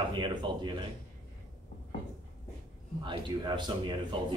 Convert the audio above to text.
Neanderthal DNA? I do have some Neanderthal